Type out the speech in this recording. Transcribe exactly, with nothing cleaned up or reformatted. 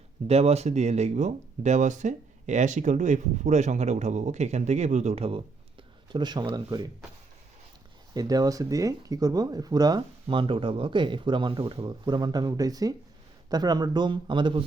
দেওয়া আছে দিয়ে লিখবো, দেওয়া আছে S equal to এই পুরো সংখ্যাটা উঠাবো। ওকে, এখান থেকে এ পর্যন্ত উঠাবো। চলো সমাধান করি। এই দেওয়া আছে দিয়ে কী করবো? এই পুরা মানটা উঠাবো। ওকে, এই পুরা মানটা উঠাবো। পুরা মানটা আমি উঠাইছি। তারপর আমরা ডোম আমাদের।